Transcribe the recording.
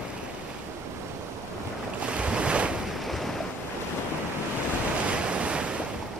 (no speech)